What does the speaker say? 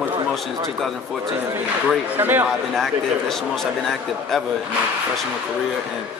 Promotions 2014 has been great. You know, I've been active. That's the most I've been active ever in my professional career, and